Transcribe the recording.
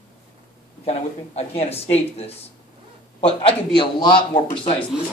You kind of with me? I can't escape this. But I can be a lot more precise. And this